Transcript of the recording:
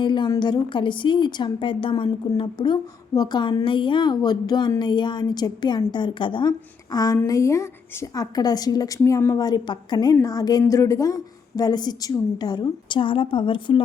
అందరూ కలిసి చంపేద్దాం అనుకున్నప్పుడు ఒక అన్నయ్య వద్దు అన్నయ్య అని చెప్పి అంటారు కదా, ఆ అన్నయ్య అక్కడ శ్రీలక్ష్మి అమ్మవారి పక్కనే నాగేంద్రుడిగా వెలసిచ్చి ఉంటారు. చాలా పవర్ఫుల్.